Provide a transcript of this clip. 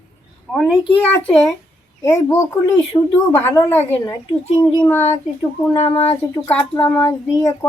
অনেকেই আছে এই বকুলি শুধু ভালো লাগে না, একটু চিংড়ি মাছ, একটু পোনা মাছ, একটু কাতলা মাছ দিয়ে।